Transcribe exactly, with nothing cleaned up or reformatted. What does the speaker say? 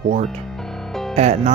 Port. At